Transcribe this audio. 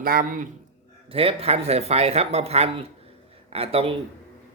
นำเทปพันสายไฟครับมาพัน ตรง